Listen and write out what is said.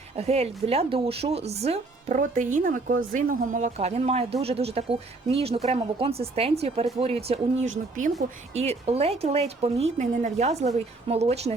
Гель для душу з протеїнами козиного молока. Він має дуже-дуже таку ніжну кремову консистенцію, перетворюється у ніжну пінку і ледь-ледь помітний, ненав'язливий молочний.